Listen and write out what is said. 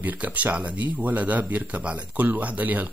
بيركبش على دي ولا ده بيركب على دي، كل واحدة ليها.